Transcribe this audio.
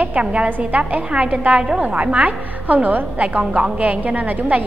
Cầm Galaxy Tab S2 trên tay rất là thoải mái, hơn nữa lại còn gọn gàng, cho nên là chúng ta.